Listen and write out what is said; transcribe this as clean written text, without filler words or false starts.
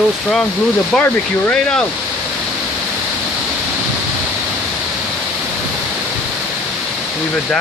So strong, blew the barbecue right out. Leave it down.